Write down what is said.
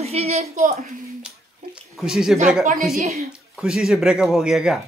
खुशी से ब्रेकअप, खुशी से ब्रेकअप हो गया क्या?